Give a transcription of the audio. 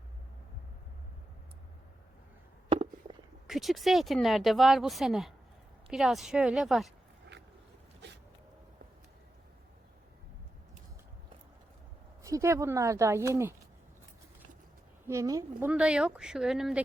Küçük zeytinler de var bu sene. Biraz şöyle var. Fide bunlar da yeni. Yeni. Bunda yok. Şu önümde.